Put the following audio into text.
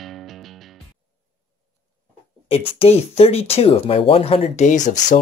It's day 32 of my 100 days of